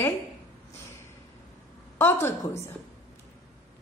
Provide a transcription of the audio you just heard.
Outra coisa.